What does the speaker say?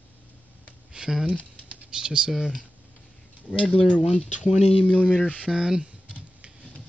fan. It's just a regular 120 millimeter fan.